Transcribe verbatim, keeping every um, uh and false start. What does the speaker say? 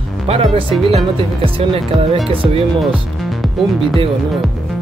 para recibir las notificaciones cada vez que subimos un video nuevo.